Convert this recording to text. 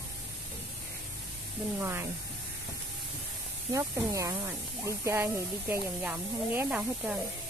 Bên ngoài nhốt trong nhà không à. Đi chơi thì đi chơi vòng vòng, không ghé đâu hết trơn.